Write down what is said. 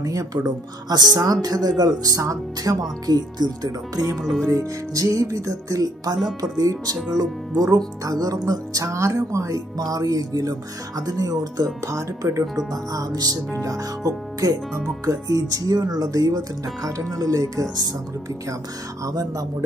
പണിയപ്പെടും, അസാധ്യതകൾ സാധ്യമാക്കി തീർത്തിടും. പ്രിയമുള്ളവരെ, ജീവിതത്തിൽ പല പ്രതീക്ഷകളും വെറും തകർന്ന് ചാരമായി മാറിയെങ്കിലും അതിനെയോർത്ത് ഭാരപ്പെടേണ്ടുന്ന ആവശ്യമില്ല. ഒക്കെ നമുക്ക് ഈ ജീവനുള്ള ദൈവത്തിന്റെ കരങ്ങളിലേക്ക് സമർപ്പിക്കാം. അവൻ നമ്മുടെ